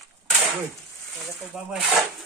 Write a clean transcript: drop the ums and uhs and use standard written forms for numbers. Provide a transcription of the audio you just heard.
Oi,